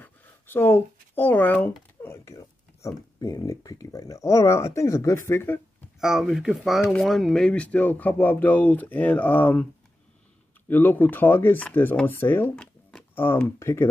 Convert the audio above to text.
So all around, I'm being nitpicky right now. All around, I think it's a good figure. If you can find one, maybe still a couple of those in your local Targets that's on sale, pick it